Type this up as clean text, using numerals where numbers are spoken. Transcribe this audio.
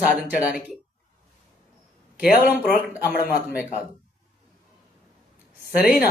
సాధించడానికి కేవలం ప్రోడక్ట్ అమ్మడం మాత్రమే కాదు, సరైన.